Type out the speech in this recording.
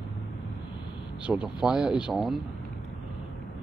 So the fire is on.